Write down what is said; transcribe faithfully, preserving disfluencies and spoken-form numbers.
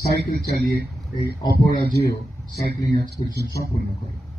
Cycle চালিয়ে এই অপরাজেয় cycling expedition সম্পূর্ণ করে।